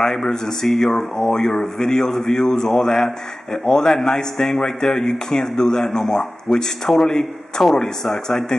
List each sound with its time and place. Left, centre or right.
0.0 s a man's voice: centre